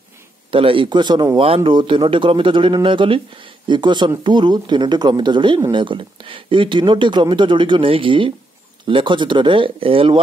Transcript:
ତାହେଲେ ଇକ୍ୱେସନ୍ 1ରୁ ତିନୋଟି କ୍ରମିତ ଯୋଡ଼ି ନିର୍ଣ୍ଣୟ କଲି, ଇକ୍ୱେସନ୍ 2ରୁ ତିନୋଟି କ୍ରମିତ ଯୋଡ଼ି ନିର୍ଣ୍ଣୟ କଲି। ଏଇ ତିନୋଟି କ୍ରମିତ ଯୋଡ଼ିକୁ ନେଇକି ଲେଖଚିତ୍ରରେ L।